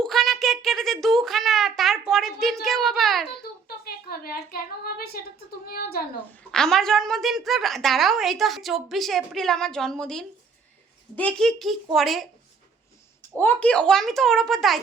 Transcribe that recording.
দুখানা কেক কেটেছে, দুখানা। তারপরের দিন কেউ আবার তো দুটো কেক হবে, আর কেন হবে সেটা তো তুমিও জানো। আমার জন্মদিন তো দাঁড়াও, এই তো 24শে এপ্রিল আমার জন্মদিন, দেখি কি করে ও। কি ও, আমি তো ওর ওপর দায়িত্ব।